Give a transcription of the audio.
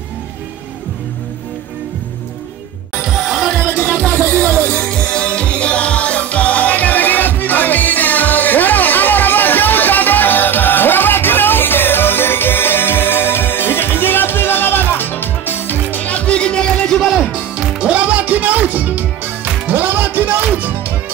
Ama kebe kikat sasa biik kole. Ama kebe kikat biik kole. Ero, ak orabakyi eut kandoik. Orabakyi eut. Ngikat biik gavana. Ikat biik inye kelechi kole. Orabakyi eut. Orabakyi eut.